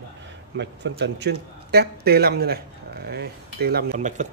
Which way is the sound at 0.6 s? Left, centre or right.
Right.